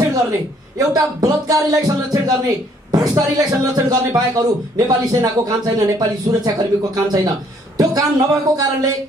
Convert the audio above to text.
गर्ने, एउटा बलात्कारीलाई संरक्षण गर्ने, भ्रष्टाचारीलाई संरक्षण गर्ने बाहेक अरू नेपाली सेनाको काम छैन, नेपाली सुरक्षाकर्मीको काम छैन। त्यो काम नभएको कारणले।